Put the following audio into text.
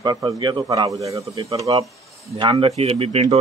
Paper फंस गया तो ख़राब हो जाएगा। तो पेपर को आप ध्यान रखिए जब भी प्रिंट हो।